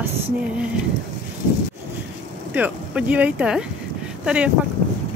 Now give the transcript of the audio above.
Vlastně. Jo, podívejte, tady je fakt.